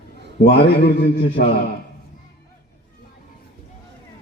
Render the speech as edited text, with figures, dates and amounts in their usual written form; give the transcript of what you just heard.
वारे गुरुजींची शाळा.